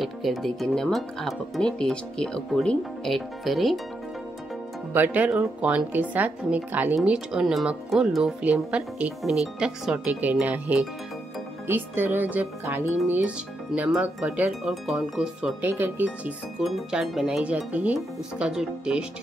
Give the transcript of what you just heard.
Add कर देंगे। नमक आप अपने टेस्ट के अकॉर्डिंग ऐड करें। बटर और कॉर्न के साथ हमें काली मिर्च और नमक को लो फ्लेम पर 1 मिनट तक सौटे करना है। इस तरह जब काली मिर्च, नमक, बटर और कॉर्न को सौटे करके चीज़ कॉर्न चाट बनाई जाती है, उसका जो टेस्ट